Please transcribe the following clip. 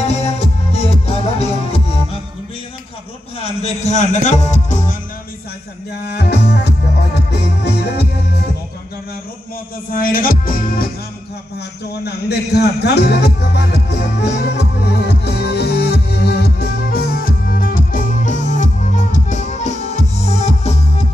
คุณพี่ห้ามขับรถผ่านเด็ดขาดนะครับด้านหน้ามีสายสัญญาณ ขอความกรุณารถมอเตอร์ไซค์นะครับ ห้ามขับผ่านจอหนังเด็ดขาดครับ